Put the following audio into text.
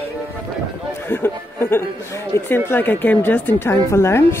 It seems like I came just in time for lunch.